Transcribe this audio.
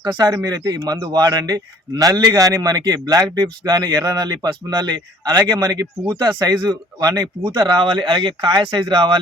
ఒక్కసారి మీరైతే ఈ మందు వాడండి. నల్లి కానీ మనకి బ్లాక్ టిప్స్ కానీ ఎర్ర నల్లి, పసుపు నల్లి, అలాగే మనకి పూత సైజు అనే పూత రావాలి, అలాగే కాయ సైజు రావాలి.